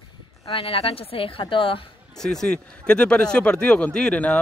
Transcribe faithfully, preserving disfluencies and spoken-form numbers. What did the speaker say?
Bueno, en la cancha se deja todo. Sí, sí. ¿Qué te pareció el partido con Tigre nada?